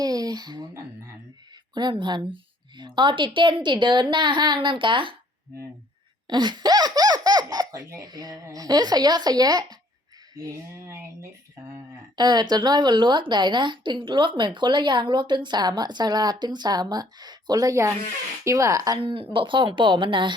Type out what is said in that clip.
หมู่นั้นหัน หมู่นั้นหัน อ๋อ ตี้เต้นตี้เดินหน้าห้างนั่นกา ขยะขยะ เออ ขยะขยะ เออ ตั๋วน้อยบ่ลวกได้นะ ตึงลวกเหมือนคนละอย่าง ลวกตึงสามอะ สลัดตึงสามอะ คนละอย่าง อี้ว่าอันบ่พ่องป้อมันนะ